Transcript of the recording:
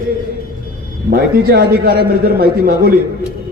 माहितीच्या अधिकारामध्ये जर माहिती मागवली.